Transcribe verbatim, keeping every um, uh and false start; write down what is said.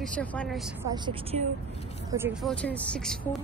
Surfliners five six two, approaching Fullerton six four.